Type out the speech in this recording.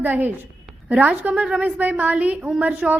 દહેજ. રાજકમલ રમેશભાઈ માલી, ઉંમર 24.